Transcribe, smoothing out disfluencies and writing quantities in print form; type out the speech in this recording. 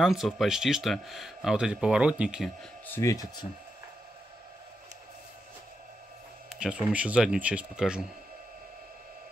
Глянцев почти что, а вот эти поворотники светятся. Сейчас вам еще заднюю часть покажу.